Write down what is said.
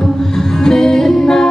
Midnight.